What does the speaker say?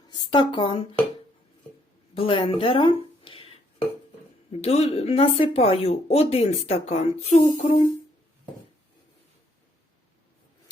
Стакан блендера. Насипаю один стакан цукру.